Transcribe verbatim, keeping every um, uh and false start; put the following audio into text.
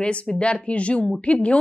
वेळेस विद्यार्थी जीव मुठीत घेऊन.